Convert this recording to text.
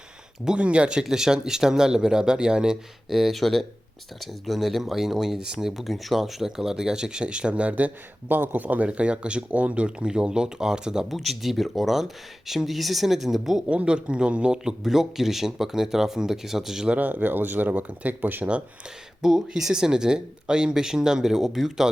Bugün gerçekleşen işlemlerle beraber yani şöyle isterseniz dönelim ayın 17'sinde bugün şu an şu dakikalarda gerçekleşen işlemlerde Bank of America yaklaşık 14 milyon lot artıda. Bu ciddi bir oran. Şimdi hisse senedinde bu 14 milyon lotluk blok girişin, bakın etrafındaki satıcılara ve alıcılara bakın tek başına. Bu hisse senedi ayın 5'inden beri o büyük dalga